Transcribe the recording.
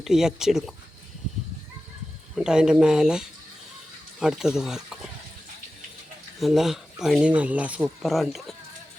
എച്ചെടുക്കും. എന്നിട്ട് അതിന്റെ മേലെ അടുത്തത് വാർക്കും. നല്ല പണി, നല്ല സൂപ്പറുണ്ട്.